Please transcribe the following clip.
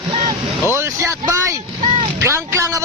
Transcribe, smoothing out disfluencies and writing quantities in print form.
All shot by. Klang klang.